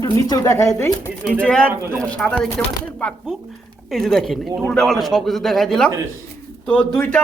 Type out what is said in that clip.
একটু নিচেও দেখাই দেই, নিচে একদম সাদা দেখতে পাচ্ছেন পাকপুক। এই যে দেখেন, একটু উল্টা পাল্টা সব কিছু দেখাই দিলাম। তো দুইটা।